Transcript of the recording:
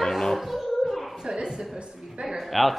I don't know. So it is supposed to be bigger. Alex.